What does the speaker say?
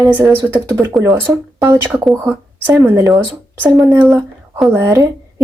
За розвиток туберкульозу, паличка Коха, сальмонельозу, сальмонелла, холери,